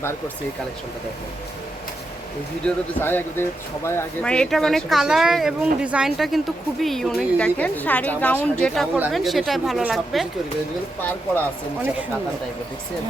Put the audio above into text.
বার করছি এই কালেকশনটা দেখেন। এই ভিডিওটা যাই আগে সবাই আগে মানে এটা মানে কালার এবং ডিজাইনটা কিন্তু খুবই ইউনিক। দেখেন শাড়ি গাউন যেটা করবেন সেটাই ভালো লাগবে। পার করা আছে নিচে কাতান টাইপের, দেখছেন?